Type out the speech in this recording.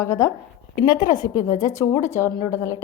സ്വാഗതം. ഇന്നത്തെ റെസിപ്പി എന്ന് വെച്ചാൽ ചൂട് ചോറിന്റെ കൂടെ നല്ല